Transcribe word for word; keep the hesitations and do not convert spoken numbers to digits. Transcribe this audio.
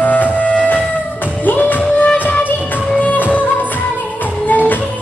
ಎಲ್ಲೆಲ್ಲ ಜಾಜಿ ಮಲ್ಲೆ ಹೂವ ಸಾಲೆ ಅಲ್ಲಲ್ಲಿ.